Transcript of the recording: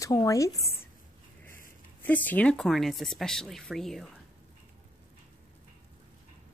Toys. This unicorn is especially for you.